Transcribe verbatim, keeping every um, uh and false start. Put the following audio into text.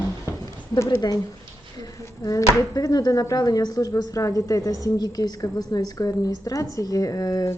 Добрий день. Е, Відповідно до направлення Служби у справах дітей та сім'ї Київської обласної військової адміністрації е,